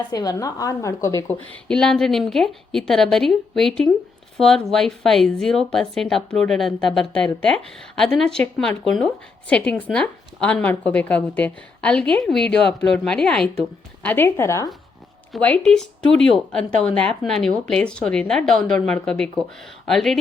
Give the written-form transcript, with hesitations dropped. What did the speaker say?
ಸೇವರ್ನ on ಮಾಡ್ಕೋಬೇಕು. ಇಲ್ಲಾಂದರೆ ನಿಮಗೆ ಈ ಥರ ಬರೀ "Waiting for WiFi, 0% uploaded" ಅಂತ ಬರ್ತಾ ಇರುತ್ತೆ. ಅದನ್ನು ಚೆಕ್ ಮಾಡಿಕೊಂಡು ಸೆಟ್ಟಿಂಗ್ಸ್ನ ಆನ್ ಮಾಡ್ಕೋಬೇಕಾಗುತ್ತೆ. ಅಲ್ಲಿಗೆ ವಿಡಿಯೋ ಅಪ್ಲೋಡ್ ಮಾಡಿ ಆಯಿತು. ಅದೇ ಥರ YT studio ಅಂತ ಒಂದು ಆ್ಯಪ್ನ ನೀವು ಪ್ಲೇಸ್ಟೋರಿಂದ ಡೌನ್ಲೋಡ್ ಮಾಡ್ಕೋಬೇಕು. ಆಲ್ರೆಡಿ.